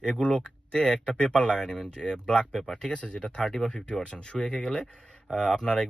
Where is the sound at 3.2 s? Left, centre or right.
Left.